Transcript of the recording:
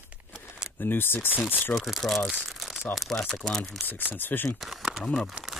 The new 6 Sense Stroker Craws soft plastic line from 6 Sense Fishing. I'm gonna